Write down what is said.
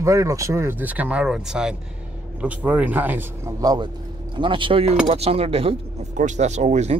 Very luxurious, this Camaro inside. It looks very nice. I love it. I'm gonna show you what's under the hood. Of course, that's always